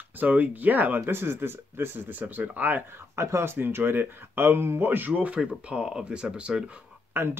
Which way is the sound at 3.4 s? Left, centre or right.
Right.